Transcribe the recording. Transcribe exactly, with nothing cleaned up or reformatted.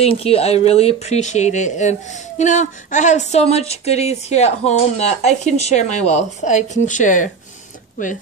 Thank you. I really appreciate it. And, you know, I have so much goodies here at home that I can share my wealth. I can share with.